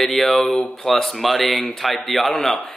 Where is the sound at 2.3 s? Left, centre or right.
Centre.